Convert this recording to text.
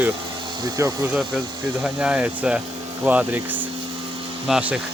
Вітьок вже підганяє, це квадрікс наших.